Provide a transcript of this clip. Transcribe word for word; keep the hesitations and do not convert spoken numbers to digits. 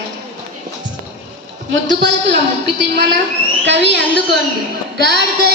ముద్దు పలుకుల ముక్కు తిమ్మన కవి అందుకోండి. గాడిద.